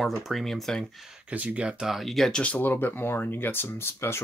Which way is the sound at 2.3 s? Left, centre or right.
Centre.